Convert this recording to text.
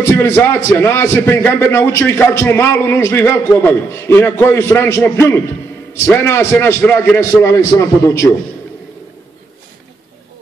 Civilizacija, nas je pejgamber naučio i kako ćemo malu nuždu i veliku obaviti i na koju stranu ćemo pljunuti. Sve nas je naš dragi Resul alejhi selam podučio.